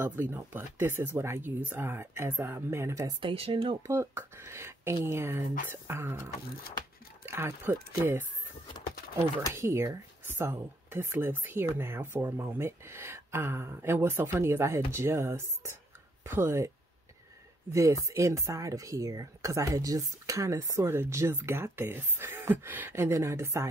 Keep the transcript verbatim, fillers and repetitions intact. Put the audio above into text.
Lovely notebook. This is what I use uh, as a manifestation notebook. And um, I put this over here. So this lives here now for a moment. Uh, and what's so funny is I had just put this inside of here because I had just kind of sort of just got this. And then I decided